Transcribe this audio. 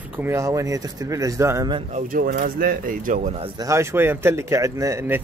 لكم إياها وين هي تختل بالعش دائما أو جوا نازله. اي جوا نازله. هاي شوية متلكه عندنا.